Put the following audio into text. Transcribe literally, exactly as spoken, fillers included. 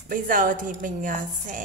Bây giờ thì mình sẽ.